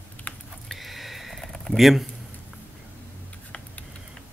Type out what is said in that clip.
Bien.